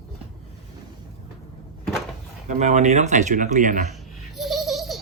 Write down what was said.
ทำไมวันนี้ต้องใส่ชุดนักเรียนอ่ะ?